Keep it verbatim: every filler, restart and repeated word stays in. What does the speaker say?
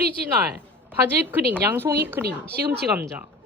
오리지널, 바질 크림, 양송이 크림, 시금치 감자.